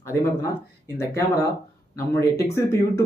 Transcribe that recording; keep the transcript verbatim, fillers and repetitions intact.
அதே மாதிரி பார்த்தீங்கன்னா இந்த கேமரா நம்மளுடைய டெக்ஸிற்பி யூடியூப்.